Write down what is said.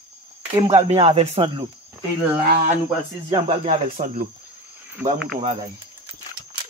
E m pral benyen avè l san dlo. E la nou pral sezi a, m pral benyen avè l san dlo. M pral moutre yon bagay.